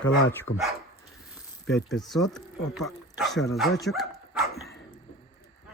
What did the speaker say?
Калачиком 5500. Опа, ще разочок.